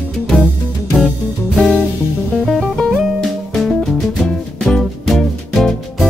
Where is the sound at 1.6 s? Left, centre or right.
Centre.